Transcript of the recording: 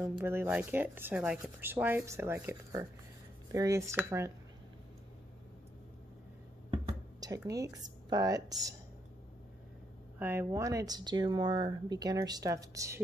Really like it. I like it for swipes. I like it for various different techniques, but I wanted to do more beginner stuff too.